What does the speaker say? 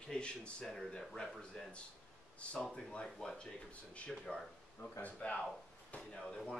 Education center that represents something like what Jacobsen Shipyard was about. You know, they want.